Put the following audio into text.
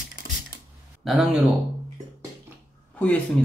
난황유로 포위했습니다.